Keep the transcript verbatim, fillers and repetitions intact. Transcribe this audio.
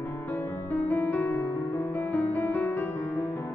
(no speech)